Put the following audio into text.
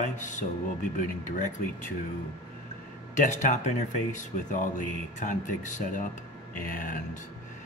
So we'll be booting directly to desktop interface with all the config set up, and